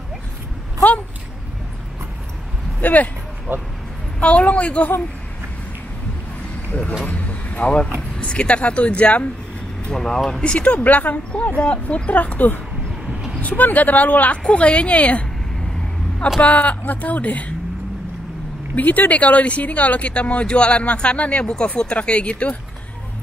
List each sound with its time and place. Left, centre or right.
2.8 s speech: left
3.5 s speech: right
4.2 s speech: left
6.7 s speech: left
7.1 s vehicle: left
8.2 s speech: left
9.8 s speech: centre
10.4 s speech: left
16.3 s speech: left
18.8 s speech: left